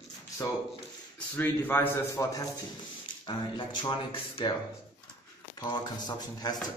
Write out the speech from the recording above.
So, three devices for testing: electronic scale, power consumption tester.